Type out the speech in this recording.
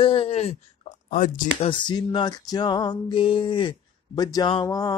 अज असी नाचांगे बजावां।